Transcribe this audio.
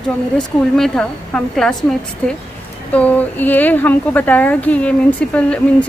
जो मेरे स्कूल में था, हम क्लासमेट्स थे, तो ये हमको बताया कि ये म्यूनसिपल।